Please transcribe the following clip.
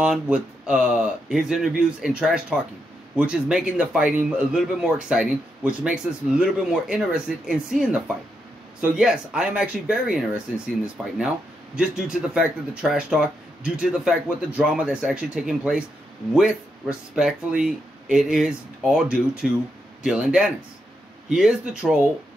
On with his interviews and trash talking, which is making the fighting a little bit more exciting, which makes us a little bit more interested in seeing the fight. So yes, I am actually very interested in seeing this fight now, just due to the fact that the trash talk, due to the fact what the drama that's actually taking place with, respectfully, it is all due to Dillon Danis. He is the troll.